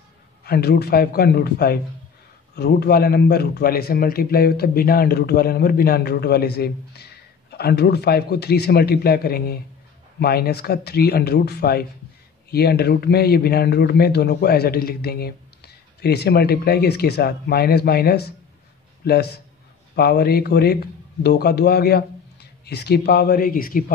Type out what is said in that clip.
Under root 5 का under root 5, root वाला number root वाले से मल्टीप्लाई होता है, बिना अंडर रूट वाला नंबर बिना अंडर रूट वाले से। अंडर रूट 5 को 3 से मल्टीप्लाई करेंगे, माइनस का 3 अंडर रूट 5, ये अंडर रूट में, ये बिना अंडर रूट में, दोनों को as it is लिख देंगे। फिर इसे मल्टीप्लाई किया इसके साथ, minus minus plus, power 1 और 1, 2 का 2 आ गया, इसकी पावर 1, इसकी।